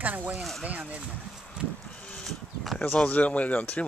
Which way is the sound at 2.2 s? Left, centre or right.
Centre.